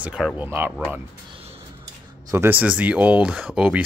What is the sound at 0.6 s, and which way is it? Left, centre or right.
Speech, right.